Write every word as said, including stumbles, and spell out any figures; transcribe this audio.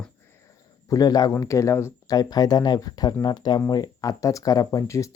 फुलं लागून केल्यावर काही फायदा नाही ठरणार, त्यामुळे आत्ताच करा. पंचवीस.